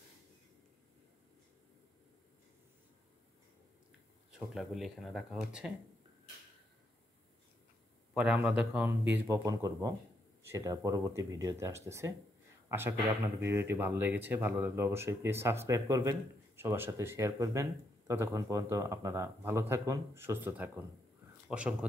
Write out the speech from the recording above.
ছোকলাগুলি এখানে রাখা হচ্ছে। পরে আমরা যখন বীজ বপন করব সেটা পরবর্তী ভিডিওতে আসতেছে। আশা করি আপনাদের ভিডিওটি ভালো লেগেছে। ভালো লাগলে অবশ্যই প্লিজ সাবস্ক্রাইব করবেন, সবার সাথে শেয়ার করবেন। ততক্ষণ পর্যন্ত আপনারা ভালো থাকুন, সুস্থ থাকুন। অসংখ্য।